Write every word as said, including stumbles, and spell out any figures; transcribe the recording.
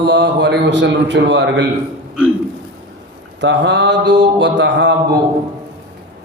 அலைஹி வஸல்லம் சொல்வார்கள், தஹாது வ தஹாபு.